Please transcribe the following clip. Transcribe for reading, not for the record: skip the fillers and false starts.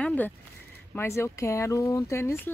Mas eu quero um tênis.